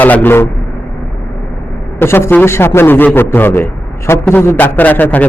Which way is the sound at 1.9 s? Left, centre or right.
Left.